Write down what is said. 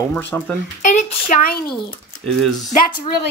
Or something. And it's shiny. It is. That's really